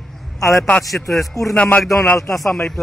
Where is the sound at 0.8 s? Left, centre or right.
Centre.